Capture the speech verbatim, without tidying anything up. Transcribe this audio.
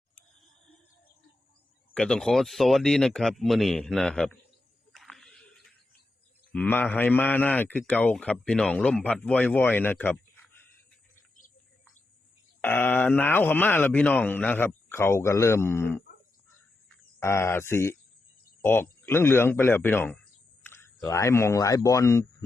ก็ต้องขอสวัสดีนะครับมื้อนี้นะครับ มาให้มาหน้าคือเก่าครับพี่น้องลมพัดว่อยๆนะครับ อ่าหนาวเข้ามาแล้วพี่น้องนะครับ เขาก็เริ่ม อ่าสี ออกเหลืองๆไปแล้วพี่น้อง หลายหมองหลายบอน